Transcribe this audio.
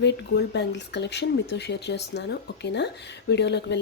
Weight gold bangles collection మీతో share చేస్తున్నాను. ఓకేనా? వీడియోలోకి.